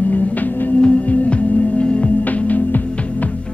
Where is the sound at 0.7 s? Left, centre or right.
Left.